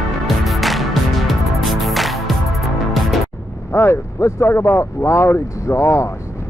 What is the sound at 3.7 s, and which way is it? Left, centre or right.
Speech, left.